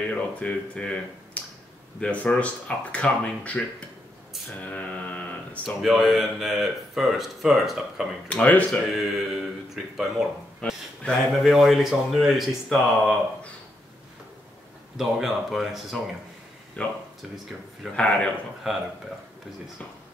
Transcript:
Då till the first upcoming trip. Som Vi har ju en first upcoming trip. Ja, just det. Vi ska ju trippa imorgon. Nej, men vi har ju liksom, nu är ju sista dagarna på säsongen. Ja, Så vi ska försöka. Här i alla fall. Här uppe, ja. Precis.